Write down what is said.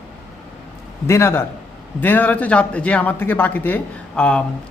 দেনাদার। দেনাদার হচ্ছে যে আমার থেকে বাকিতে।